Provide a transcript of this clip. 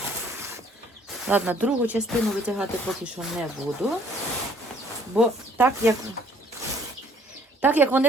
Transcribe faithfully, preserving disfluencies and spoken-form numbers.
Ладно, другу частину витягати поки що не буду. Бо так як, так як вони.